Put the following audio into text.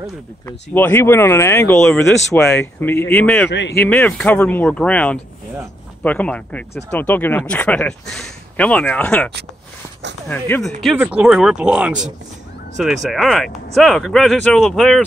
Because he Well, he went on an angle over this way. I mean, he may have covered more ground. Yeah. But come on, just don't give him that much credit. Come on now. Give the glory where it belongs. So they say. All right. So congratulations to all the players.